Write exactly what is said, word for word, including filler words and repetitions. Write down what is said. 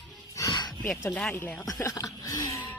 เปียกจนได้อีกแล้ว